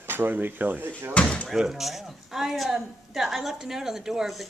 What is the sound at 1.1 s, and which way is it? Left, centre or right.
Speech, left.